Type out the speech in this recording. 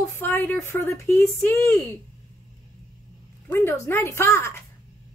Fighter for the PC! Windows 95!